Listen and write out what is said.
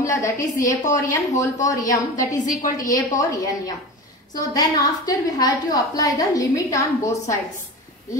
That is a power n whole power m, that is equal to a power nm. So then after we have to apply the limit on both sides.